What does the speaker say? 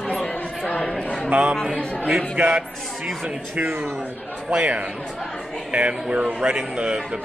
We've got season 2 planned, and we're writing the